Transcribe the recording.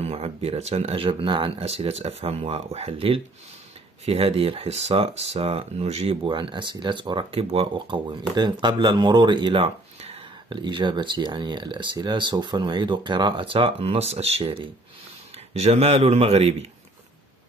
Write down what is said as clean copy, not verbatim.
معبرة. أجبنا عن أسئلة أفهم وأحلل. في هذه الحصة سنجيب عن أسئلة أركب وأقوم. إذن قبل المرور إلى الإجابة عن الأسئلة سوف نعيد قراءة النص الشعري. جمال المغرب.